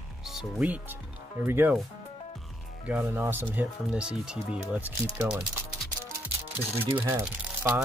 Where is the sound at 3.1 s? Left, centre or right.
Right.